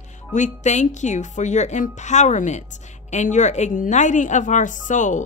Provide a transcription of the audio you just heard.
We thank you for your empowerment and your igniting of our soul.